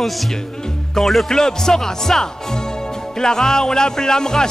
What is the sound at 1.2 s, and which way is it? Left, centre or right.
Speech, centre.